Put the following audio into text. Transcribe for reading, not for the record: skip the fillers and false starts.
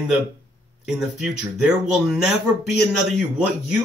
In the future. There will never be another you. What you